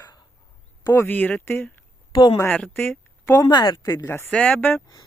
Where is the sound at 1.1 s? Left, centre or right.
Left.